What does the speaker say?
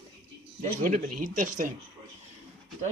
He's got it by the head this time.